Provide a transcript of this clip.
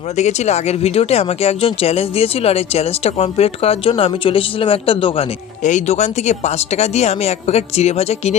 তোমরা দেখেছিলে আগের ভিডিওতে আমাকে একজন চ্যালেঞ্জ দিয়েছিল, আর এই চ্যালেঞ্জটা কমপ্লিট করার জন্য আমি চলে এসেছিলাম একটা দোকানে। এই দোকান থেকে 5 টাকা দিয়ে আমি এক প্যাকেট চিড়ে ভাজা কিনে।